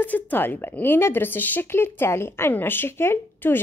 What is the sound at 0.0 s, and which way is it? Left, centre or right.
Speech, left.